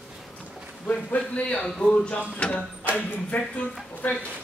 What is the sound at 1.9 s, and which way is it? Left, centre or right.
Speech, left.